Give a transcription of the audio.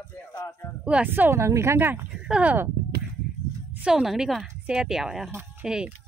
哇，寿能，你看看，呵呵，寿能，你看，洗条的吼，嘿嘿。